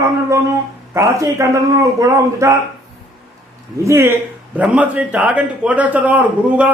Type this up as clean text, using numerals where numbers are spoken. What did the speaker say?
పురాణంలోను కాశీఖండంలో కూడా ఉందిట. ఇది బ్రహ్మశ్రీ చాగంటి కోటేశ్వరరావు గురువుగా.